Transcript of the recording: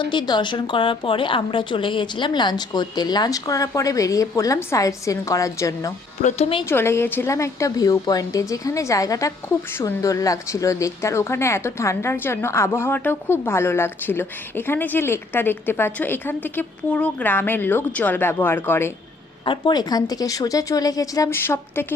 মন্দির দর্শন করার পরে আমরা চলে গিয়েছিলাম লাঞ্চ করতে। লাঞ্চ করার পরে বেরিয়ে পড়লাম সাইট সিন করার জন্য। প্রথমেই চলে গিয়েছিলাম একটা ভিউ পয়েন্টে, যেখানে জায়গাটা খুব সুন্দর লাগছিল দেখতে। আর ওখানে এত ঠান্ডার জন্য আবহাওয়াটাও খুব ভালো লাগছিল। এখানে যে লেকটা দেখতে পাচ্ছ, এখান থেকে পুরো গ্রামের লোক জল ব্যবহার করে। তারপর এখান থেকে সোজা চলে গেছিলাম সব থেকে